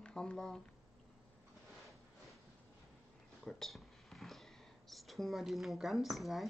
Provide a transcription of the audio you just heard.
Haben wir. Gut. Jetzt tun wir die nur ganz leicht.